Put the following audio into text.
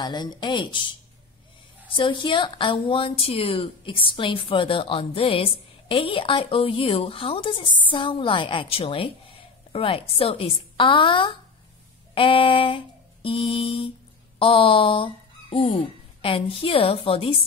Silent H. So here I want to explain further on this. A, E, I, O, U, how does it sound like actually? Right, so it's A, E, I, O, U. And here for this